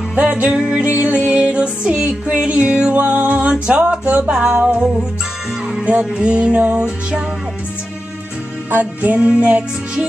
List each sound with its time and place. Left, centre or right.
0.1 s music: right
0.8 s music: right
5.9 s music: right
8.6 s music: right
9.1 s music: right